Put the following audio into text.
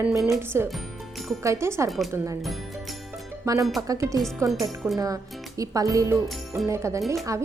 10 minutes cook అయితే సరిపోతుందండి. మనం పక్కకి తీసుకొని పెట్టుకున్న ఈ పల్లీలు ఉన్నాయి కదండి, అవి.